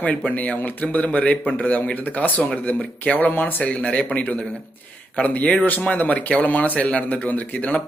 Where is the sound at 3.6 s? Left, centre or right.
Left.